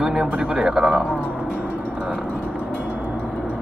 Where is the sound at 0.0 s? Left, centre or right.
Centre.